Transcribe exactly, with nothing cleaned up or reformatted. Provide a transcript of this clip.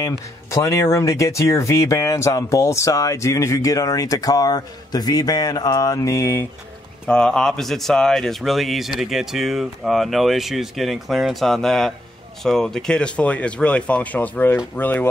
Plenty of room to get to your V-bands on both sides, even if you get underneath the car. The V-band on the uh, opposite side is really easy to get to. Uh, no issues getting clearance on that. So the kit is fully, it's really functional. It's really, really well.